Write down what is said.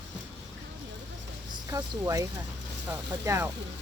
ข้าวสวยค่ะข้าวเจ้า